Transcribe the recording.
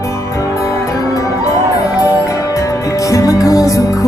The chemicals.